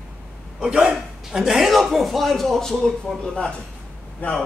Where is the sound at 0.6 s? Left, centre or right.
Centre.